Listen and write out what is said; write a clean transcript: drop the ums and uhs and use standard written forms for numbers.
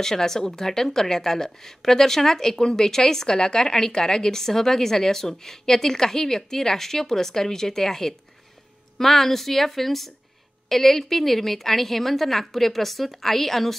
प्रदर्शनाचं उद्घाटन करण्यात आलं. प्रदर्शनात एकूण 42 कलाकार आणि कारागीर सहभागी झाले असून यातील काही व्यक्ती राष्ट्रीय पुरस्कार विजेते आहेत. मा अनुसुया फिल्म्स LLP निर्मित आणि हेमंत नागपुरे प्रस्तुत आई.